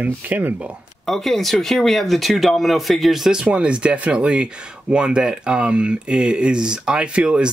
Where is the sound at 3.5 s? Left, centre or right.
Right.